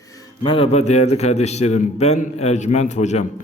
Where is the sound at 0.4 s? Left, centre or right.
Left.